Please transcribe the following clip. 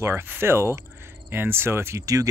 Chlorophyll. And so if you do get